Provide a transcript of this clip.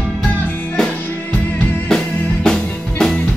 Messzeségy.